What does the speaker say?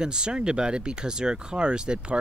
Concerned about it because there are cars that park.